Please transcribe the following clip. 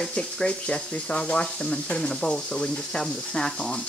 I picked grapes yesterday, so I washed them and put them in a bowl so we can just have them to snack on.